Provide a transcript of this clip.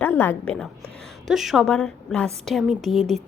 লাগবে না। তো সবার লাস্টে আমি দিয়ে দিচ্ছি।